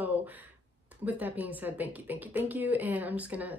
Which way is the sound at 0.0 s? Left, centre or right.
Centre.